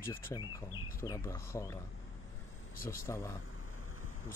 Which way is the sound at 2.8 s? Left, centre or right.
Left.